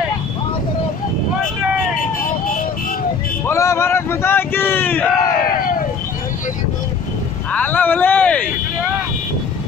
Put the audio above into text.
बोलो भारत माता की. आला भले.